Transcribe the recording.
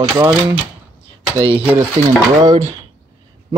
Driving, they hit a thing in the road.